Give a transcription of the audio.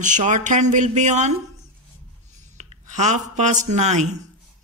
Shorthand will be on 9:30.